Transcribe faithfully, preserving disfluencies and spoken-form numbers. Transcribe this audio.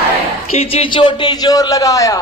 खींची चोटी जोर लगाया।